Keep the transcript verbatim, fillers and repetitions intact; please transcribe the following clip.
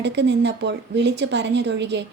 നടുക്ക് നിന്നപ്പോൾ വിളിച്ചു പറഞ്ഞതൊഴികെ.